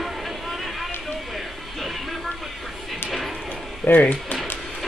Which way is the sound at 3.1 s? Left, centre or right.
Centre.